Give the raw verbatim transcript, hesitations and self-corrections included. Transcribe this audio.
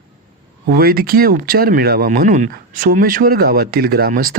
वैद्यकीय उपचार मिळावा म्हणून सोमेश्वर गावातील ग्रामस्थ.